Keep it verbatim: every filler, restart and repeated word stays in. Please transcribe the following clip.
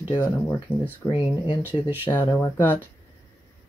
Do, and I'm working this green into the shadow. I've got